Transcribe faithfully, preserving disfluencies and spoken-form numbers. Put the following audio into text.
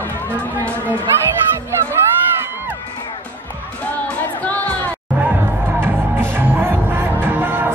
Let me now go back. I love you, So let's go.